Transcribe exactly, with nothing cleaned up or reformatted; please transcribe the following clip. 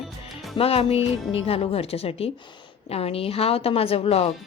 मग आम्ही निघालो घरच्यासाठी आणि हा होता माझा व्लॉग.